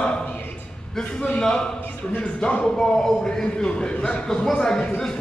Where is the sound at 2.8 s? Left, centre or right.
Centre.